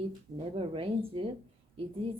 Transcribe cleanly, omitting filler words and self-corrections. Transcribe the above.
It never rains. It is.